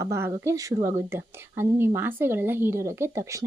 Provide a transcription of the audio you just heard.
ಆಗೋಕ್ಕೆ ಶುರುವಾಗುತ್ತೆ. ಅಂದರೆ ನಿಮ್ಮ ಆಸೆಗಳೆಲ್ಲ ಈಡೇರೋಕ್ಕೆ ತಕ್ಷಣ.